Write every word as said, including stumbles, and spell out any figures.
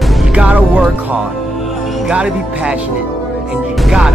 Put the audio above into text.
You gotta work hard, you gotta be passionate, and you gotta.